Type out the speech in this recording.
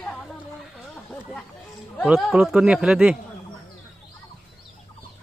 কলত কলত করে নিয়ে ফেলে দি।